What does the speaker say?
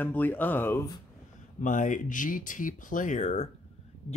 Assembly of my GTPlayer.